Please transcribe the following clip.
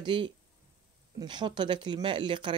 غادي نحط داك الماء اللي.